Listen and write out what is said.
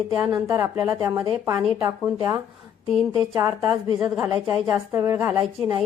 त्यानंतर आपल्याला त्यामध्ये पाणी टाकून त्या 3 ते 4 तास भिजत घालायचे आहे, जास्त वेळ घालायची नाही.